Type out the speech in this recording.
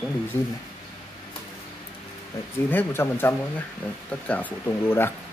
Cũng đủ zin này. Đấy, zin hết 100% luôn nhé. Đấy, tất cả phụ tùng đồ đạc.